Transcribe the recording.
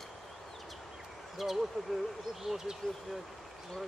Да, вот, кстати, тут можно еще снять.